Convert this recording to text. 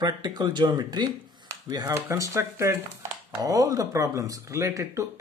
Practical Geometry, we have constructed all the problems related to